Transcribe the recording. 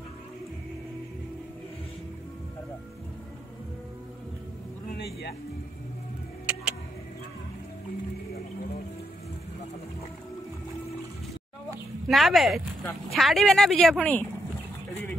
ନା ବେ, ଛାଡ଼ିବେ ନା ବିଜୟ ପୁଣି।